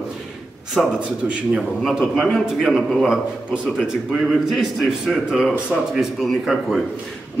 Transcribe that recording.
Сада цветущего не было. На тот момент Вена была после вот этих боевых действий, все это, сад весь был никакой.